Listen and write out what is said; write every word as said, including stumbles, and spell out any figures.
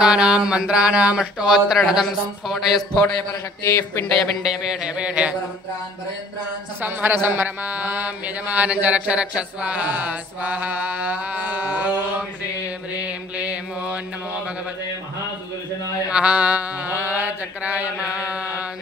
मन्त्राणामष्टोत्तरशतं स्फोटय स्फोटय परशक्तिः पिण्डय पिण्डय पेढय पेढय संहर संहर मां यजमानं च रक्ष रक्ष स्वाहा स्वाहा। ॐ श्रीं ह्रीं क्लीं ॐ नमो भगवते महासुदर्शनाय महाचक्राय।